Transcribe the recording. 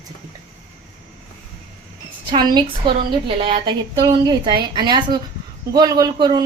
छान मिक्स करून घेतलेलं आहे. आता हे तळून घ्यायचं आहे आणि असं गोल गोल करून.